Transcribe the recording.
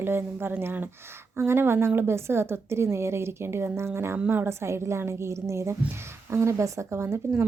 എന്നും പറഞ്ഞാണ്. അങ്ങനെ വന്ന് ഞങ്ങൾ ബസ് കാത്ത് ഒത്തിരി നേരം ഇരിക്കേണ്ടി വന്നു. അങ്ങനെ അമ്മ അവിടെ സൈഡിലാണെങ്കിൽ ഇരുന്നത്. അങ്ങനെ ബസ്സൊക്കെ വന്ന് പിന്നെ.